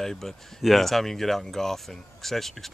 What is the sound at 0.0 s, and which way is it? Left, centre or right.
Speech, centre.